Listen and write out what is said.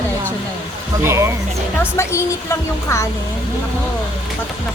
Diretso na yun. Bagoong. Tapos mainit lang yung kanin. Ako, patok na.